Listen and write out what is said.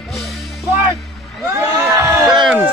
Ben.